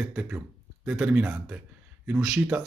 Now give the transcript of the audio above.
7+, determinante. In uscita